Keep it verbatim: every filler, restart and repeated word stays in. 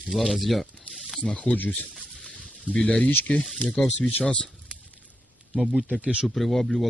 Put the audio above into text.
Зараз я знаходжусь біля річки, яка в свій час, мабуть, таки, що приваблювала.